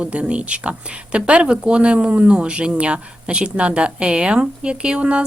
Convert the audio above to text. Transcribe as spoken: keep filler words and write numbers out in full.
Одиничка. Тепер виконуємо множення. Значить, треба m, який у нас.